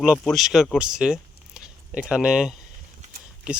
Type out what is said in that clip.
পরিষ্কার করছে এখানে। কিছু।